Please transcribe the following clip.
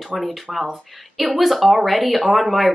2012. It was already on my